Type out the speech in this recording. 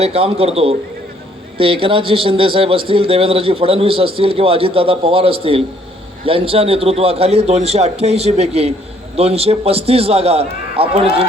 काम करतो ते एकनाथजी शिंदेसाहेब असतील, देवेंद्रजी फडणवीस असतील किंवा अजितदादा पवार असतील, यांच्या नेतृत्वाखाली 288पैकी 235 जागा आपण.